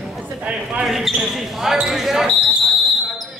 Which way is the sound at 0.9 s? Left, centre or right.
Centre.